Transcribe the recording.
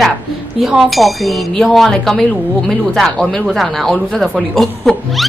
แบบยี่ห้อฟอร์คลีนยี่ห้ออะไรก็ไม่รู้ไม่รู้จักออยไม่รู้จักนะออยรู้จักแต่ฟอริโอ